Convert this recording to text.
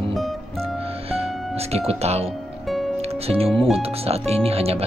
Meski ku tahu, senyummu untuk saat ini hanya.